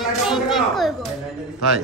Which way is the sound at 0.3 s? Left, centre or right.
Centre.